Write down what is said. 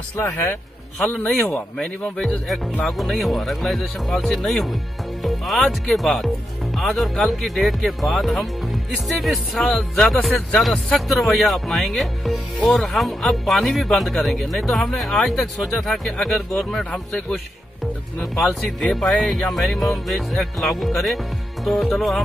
मसला है हल नहीं हुआ, minimum wages act लागू नहीं हुआ, रेगुलराइजेशन पॉलिसी नहीं हुई, तो आज के बाद, आज और कल की डेट के बाद हम इससे भी ज्यादा से ज्यादा सख्त रवैया अपनाएंगे और हम अब पानी भी बंद करेंगे। नहीं तो हमने आज तक सोचा था कि अगर गवर्नमेंट हमसे कुछ पॉलिसी दे पाए या minimum wage act लागू करे तो चलो हम।